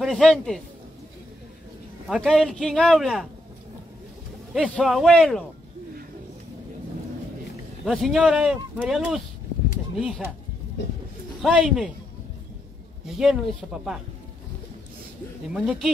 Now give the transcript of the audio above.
Presentes. Acá el quien habla es su abuelo. La señora María Luz es mi hija. Jaime, mi yerno, es su papá. De Muñequito.